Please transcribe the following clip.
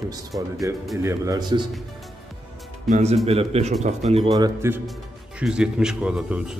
İstifadə eləyə bilərsiniz. Mənzil belə 5 otaqdan ibarətdir. 270 kvadrat ölçüdədir.